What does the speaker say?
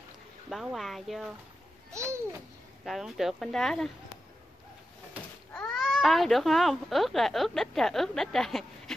Bỏ quà vô. Rồi con trượt bên đó đó. Ơi được không? Ướt rồi, ướt đít rồi, ướt đít rồi.